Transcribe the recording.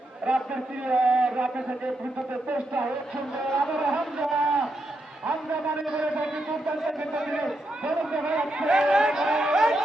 রাব্বির clear, রাব্বি থেকে বিদ্যুতের চেষ্টা হোক সুন্দর, আবার হামজা, হামজা মানে বলে থাকি দুর্দান্ত, কিন্তু তিনি দেখা যাচ্ছে।